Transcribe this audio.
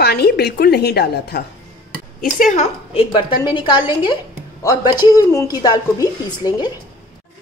पानी बिल्कुल नहीं डाला था। इसे हम एक बर्तन में निकाल लेंगे और बची हुई मूंग की दाल को भी पीस लेंगे।